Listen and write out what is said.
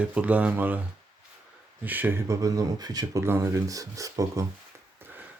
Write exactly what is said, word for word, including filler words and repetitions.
Je podlałem, ale dzisiaj chyba będą obficie podlane, więc spoko.